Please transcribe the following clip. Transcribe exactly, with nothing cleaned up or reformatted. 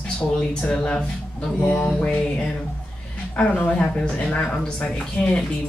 Totally to the left, the wrong way, and I don't know what happens. And I, I'm just like, it can't be.